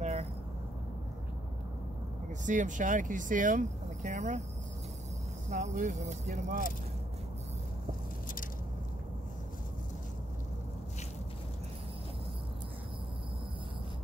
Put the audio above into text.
There. You can see him shining. Can you see him on the camera? Let's not lose him. Let's get him up.